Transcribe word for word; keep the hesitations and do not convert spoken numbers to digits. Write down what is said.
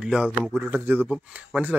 ഇല്ല, അത് നമുക്ക് ഒരു വട്ടം ചെയ്തപ്പം മനസ്സിലായി.